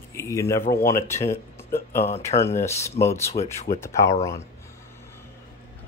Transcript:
You never want to turn this mode switch with the power on.